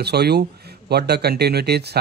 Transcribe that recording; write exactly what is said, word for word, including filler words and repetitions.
Show you what the continuity is.